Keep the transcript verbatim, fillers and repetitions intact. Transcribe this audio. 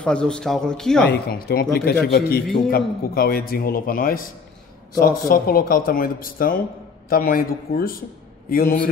Fazer os cálculos aqui, ó. Aí, Ricão, tem um aplicativo aqui que o, que o Cauê desenrolou pra nós. Só, só colocar o tamanho do pistão, tamanho do curso e o número.